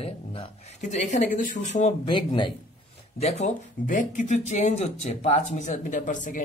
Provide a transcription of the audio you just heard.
না। কিন্তু এখানে কিন্তু সুষম বেগ নাই। দেখো বেগ কিন্তু চেঞ্জ হচ্ছে, 5 metre per second.